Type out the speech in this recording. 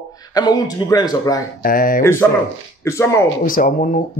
Ɛma Wontumi kura nsupply. Esua ma wɔn. Sɛ ɔmo no.